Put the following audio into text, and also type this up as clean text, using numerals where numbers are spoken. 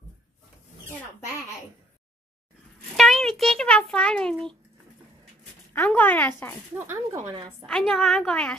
In a bag. Don't even think about following me. I'm going outside. No, I'm going outside. I know I'm going outside.